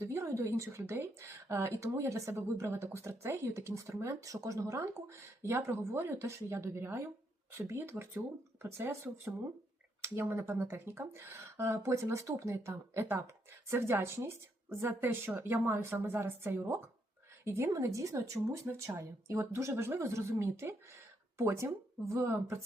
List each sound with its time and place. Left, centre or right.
0.0 s a woman's voice: right
19.4 s a woman's voice: right